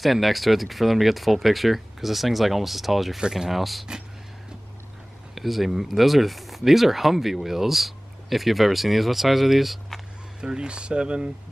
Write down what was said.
Stand next to it for them to get the full picture, because this thing's almost as tall as your freaking house. These are Humvee wheels. If you've ever seen these, what size are these? 37.